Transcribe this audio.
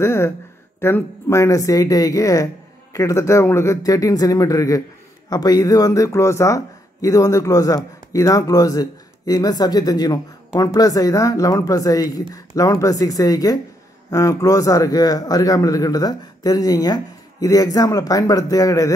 10 - 8 ஐக்கு கிட்டத்தட்ட உங்களுக்கு 13 சென்டிமீட்டர் இருக்குது. அப்போ இது வந்து க்ளோஸாக, இது வந்து க்ளோஸாக, இதுதான் க்ளோஸு. இதுமாதிரி சப்ஜெக்ட் தெரிஞ்சுக்கணும். 1 + ஐ தான் 11 + ஐக்கு, 11 + 6 ஐக்கு க்ளோஸாக இருக்குது, அருகாமையில் இருக்குன்றதை தெரிஞ்சுங்க. இது எக்ஸாம்பில் பயன்படுத்துறதே கிடையாது.